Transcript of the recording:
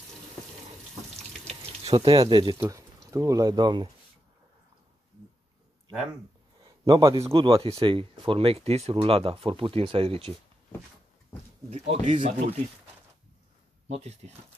Și-o tăia degetul. Tu l-ai, Doamne. Nem? No, but it's good what he say for make this rulada, for put inside Richie. This is good. Okay, but Look this. Notice this.